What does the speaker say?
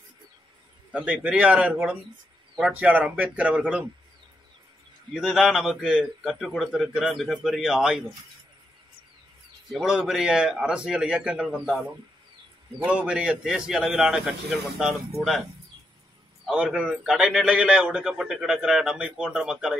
தந்தை பெரியார் அவர்களும் புரட்சியாளர் அம்பேத்கர் அவர்களும் இதுதான் நமக்கு கற்றுக் கொடுத்திருக்கிற மிகப்பெரிய ஆயுதம். எவ்வளவு பெரிய அரசியல் இயக்கங்கள் வந்தாலும், எவ்வளவு பெரிய தேசிய அளவிலான கட்சிகள் வந்தாலும் கூட, அவர்கள் கடைநிலையில ஒடுக்கப்பட்டு கிடக்கிற நம்மை போன்ற மக்களை.